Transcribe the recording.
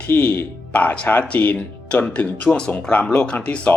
ที่ป่าช้าจีนจนถึงช่วงสงครามโลกครั้งที่